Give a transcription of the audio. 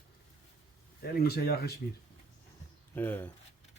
Elin işe yakışmıyor. He.